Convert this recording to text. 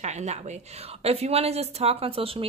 Chat in that way. Or if you want to just talk on social media.